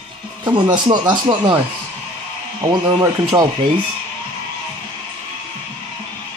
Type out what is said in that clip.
Come on, that's not nice. I want the remote control, please.